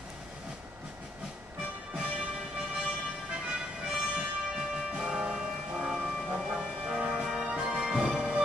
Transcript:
(no speech)